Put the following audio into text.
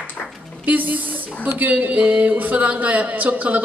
Biz bugün Urfa'dan gayet çok kalabalık.